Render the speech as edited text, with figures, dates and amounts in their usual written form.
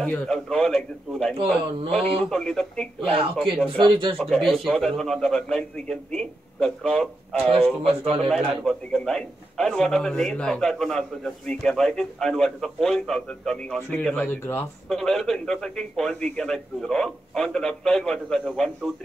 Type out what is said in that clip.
Here. I'll draw like this two lines. Oh no. But use only the thick lines Yeah, okay, this one of your graph. is just the basic, Okay, I saw that one on the red lines we can see the cross, First we must draw red horizontal line and line. vertical line. And what are the names of that one also, just we can write it, and what is the points also is coming on, we can write the graph. So where is the intersecting point, we can write 0. On the left side, what is that? 1, 2, 3.